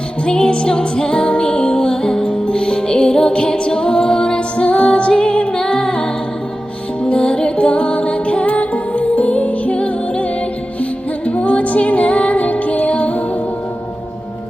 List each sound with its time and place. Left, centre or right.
0.3 s music: left
11.3 s music: left